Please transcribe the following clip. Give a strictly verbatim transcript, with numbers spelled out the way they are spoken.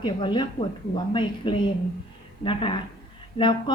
เกี่ยวกับเรื่องปวดหัวไมเกรนนะคะ แล้วก็